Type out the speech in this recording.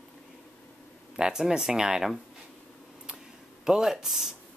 That's a missing item. Bullets.